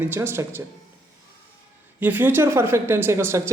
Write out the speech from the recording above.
Structure. ఈ future perfect tense యొక్క structure.